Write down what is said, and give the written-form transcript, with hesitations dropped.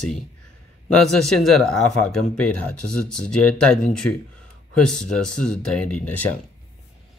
C。那这现在的阿尔法跟贝塔就是直接带进去，会使得式子等于0的项。